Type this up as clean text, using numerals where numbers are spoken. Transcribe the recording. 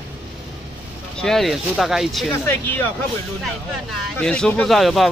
现在脸书大概1000了。脸书不知道有办法。